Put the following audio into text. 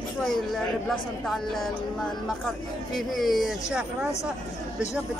شوي البلاصة نتاع المقر في شارع فرنسا بجنب.